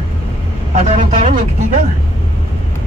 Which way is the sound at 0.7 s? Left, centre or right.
Right.